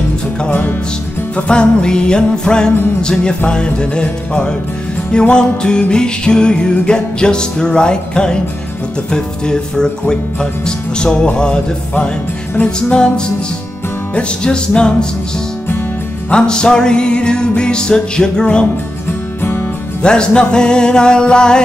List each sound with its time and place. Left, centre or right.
0.5 s music: left
1.3 s music: centre
16.3 s music: centre
20.0 s music: centre